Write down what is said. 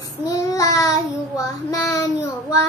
Bismillahirrahmanirrahim.